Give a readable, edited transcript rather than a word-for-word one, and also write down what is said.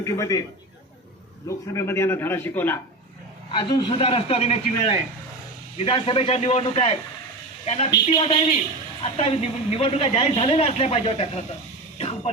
निवडणुकीमध्ये लोकसभेमध्ये यांना धडा शिकवला. अजून सुद्धा रस्ता देण्याची वेळ आहे. विधानसभेच्या निवडणुका आहेत, त्यांना भीती वाटायली. आता निवडणुका जाहीर झालेल्या असल्या पाहिजे होत्या खरं तर.